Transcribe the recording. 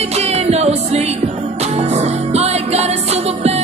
Get no sleep. I got a super bad.